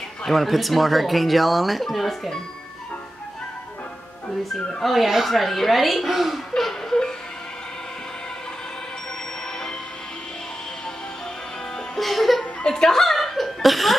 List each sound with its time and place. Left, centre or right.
0.2 s speech: centre
4.8 s speech: centre
12.0 s music: centre
12.6 s speech: left
12.9 s laughter: centre